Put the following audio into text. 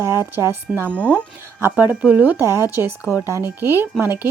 తయారు చేస్తున్నాము. అప్పడపులు తయారు చేసుకోవటానికి మనకి